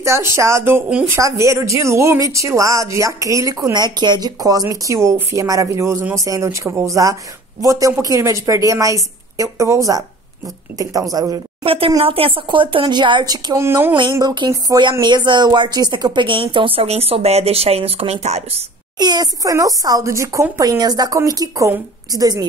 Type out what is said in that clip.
Ter achado um chaveiro de Lumit lá, de acrílico, né, que é de Cosmic Wolf, é maravilhoso, não sei ainda onde que eu vou usar. Vou ter um pouquinho de medo de perder, mas eu vou usar. Vou tentar usar, eu juro. Pra terminar, tem essa coletânea de arte que eu não lembro quem foi a mesa, o artista que eu peguei, então se alguém souber, deixa aí nos comentários. E esse foi meu saldo de comprinhas da Comic Con de 2000.